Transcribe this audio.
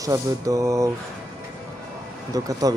Warszawy do Katowic.